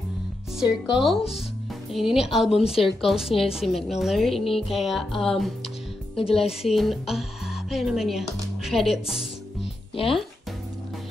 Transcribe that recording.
Circles. Nah, ini nih album Circlesnya si Mac Miller. Ini kayak ngejelasin apa ya namanya, credits ya.